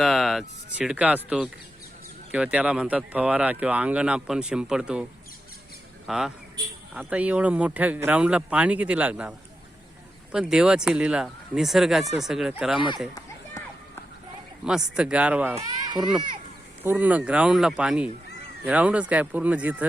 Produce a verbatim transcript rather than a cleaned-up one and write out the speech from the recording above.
शिडका असतो किंवा त्याला म्हणतात फवारा किंवा अंगण आपण शिंपडतो. हा, आता एवढं मोठ्या ग्राउंडला पाणी किती लागणार? पण देवाची लीला, निसर्गाचं सगळं करामत आहे. मस्त गारवा, पूर्ण पूर्ण ग्राउंडला पाणी. ग्राउंडच काय, पूर्ण जिथं.